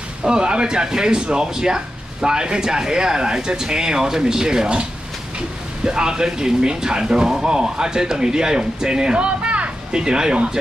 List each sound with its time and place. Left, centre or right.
0.2 s speech: centre
5.9 s speech: centre
9.9 s speech: centre